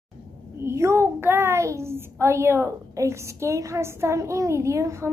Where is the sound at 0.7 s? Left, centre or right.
Right.